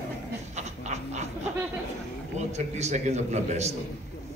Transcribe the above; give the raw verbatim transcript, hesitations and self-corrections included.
वो thirty seconds अपना best दो।